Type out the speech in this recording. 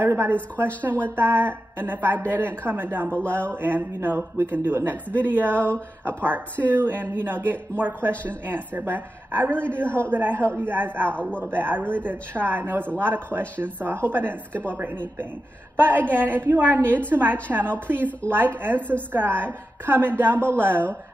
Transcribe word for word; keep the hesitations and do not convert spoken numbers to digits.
Everybody's question with that. And if I didn't, comment down below, and you know, we can do a next video, a part two, and you know, get more questions answered. But I really do hope that I helped you guys out a little bit. I really did try, and there was a lot of questions, so I hope I didn't skip over anything. But again, if you are new to my channel, please like and subscribe, comment down below.